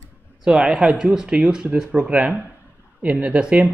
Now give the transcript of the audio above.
So I have just used this program in the same